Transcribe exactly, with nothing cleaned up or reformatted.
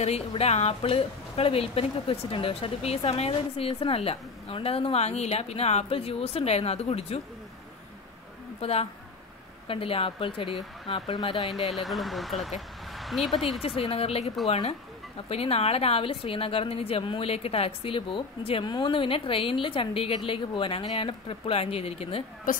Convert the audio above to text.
ഇവിടെ ആപ്പിളുകൾ വിൽപ്പനയ്ക്കൊക്കെ വെച്ചിട്ടുണ്ട്. പക്ഷെ അതിപ്പോൾ ഈ സമയത്ത് ഒരു സീസൺ അല്ല, അതുകൊണ്ട് അതൊന്നും വാങ്ങിയില്ല. പിന്നെ ആപ്പിൾ ജ്യൂസ് ഉണ്ടായിരുന്നു, അത് കുടിച്ചു. അപ്പോൾ ദാ കണ്ടില്ലേ ആപ്പിൾ ചെടി, ആപ്പിൾ മരം, അതിന്റെ ഇലകളും പൂക്കളൊക്കെ. ഇനിയിപ്പോൾ തിരിച്ച് ശ്രീനഗറിലേക്ക് പോവാണ്. അപ്പോൾ ഇനി നാളെ രാവിലെ ശ്രീനഗറിൽ നിന്ന് ഇനി ജമ്മുവിലേക്ക് ടാക്സിയിൽ പോവും. ജമ്മുന്ന് പിന്നെ ട്രെയിനിൽ ചണ്ഡീഗഡിലേക്ക് പോകാൻ, അങ്ങനെയാണ് ട്രിപ്പ് പ്ലാൻ ചെയ്തിരിക്കുന്നത്. അപ്പോൾ.